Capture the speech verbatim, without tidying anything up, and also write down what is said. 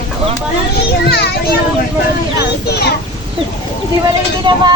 Hindi ba na hindi na.